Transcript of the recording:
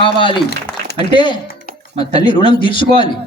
కావాలి అంటే మా తల్లి రుణం తీర్చుకోవాలి.